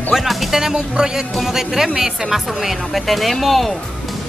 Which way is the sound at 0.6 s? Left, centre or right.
Centre.